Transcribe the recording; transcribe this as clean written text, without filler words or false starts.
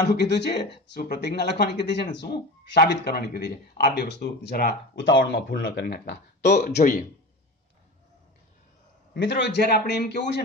કીધું છે, શું પ્રતિજ્ઞા લખવાની કીધી છે ને શું સાબિત કરવાની કીધી છે. આ બે વસ્તુ જરા ઉતાવળમાં ભૂલ ન કરી નાખતા. તો જોઈએ મિત્રો, જ્યારે આપણે એમ કેવું છે.